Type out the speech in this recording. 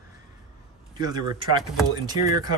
You have the retractable interior cover.